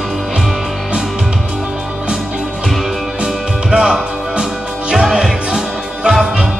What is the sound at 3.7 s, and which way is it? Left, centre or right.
Music, right.